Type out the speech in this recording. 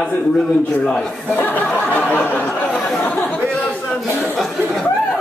Has it ruined your life?